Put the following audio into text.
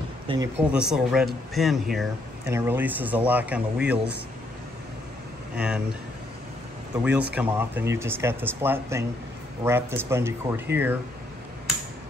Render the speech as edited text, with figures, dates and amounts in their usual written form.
Then you pull this little red pin here and it releases the lock on the wheels, and the wheels come off, and you've just got this flat thing. Wrap this bungee cord here.